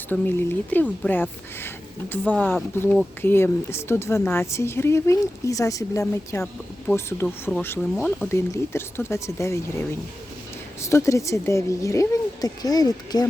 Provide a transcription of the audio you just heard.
100 мл, Бреф 2 блоки 112 гривень і засіб для миття посуду Фрош Лимон 1 літр 129 гривень. 139 гривень таке рідке.